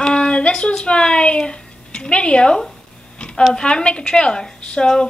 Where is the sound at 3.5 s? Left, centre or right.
Centre.